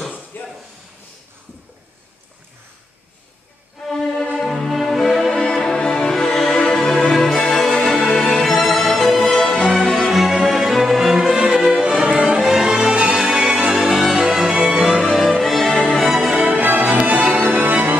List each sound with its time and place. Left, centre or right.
0.3 s a sound: left
3.8 s music: centre
5.3 s music: centre
10.1 s music: centre
15.1 s music: centre
15.7 s music: centre
16.1 s music: centre
16.3 s music: right